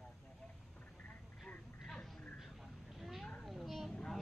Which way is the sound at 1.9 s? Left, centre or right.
Centre.